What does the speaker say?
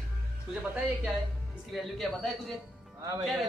तुझे पता है ये क्या है, इसकी वैल्यू क्या है पता है तुझे? हाँ भैया।